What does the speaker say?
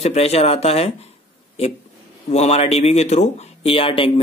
से प्रेशर आता है एक, वो हमारा डीबी के through AR tank में।